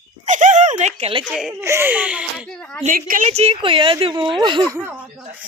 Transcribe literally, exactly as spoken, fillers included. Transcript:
দেখ খেলেছে, দেখ খেলেছি কইয়া দিমু।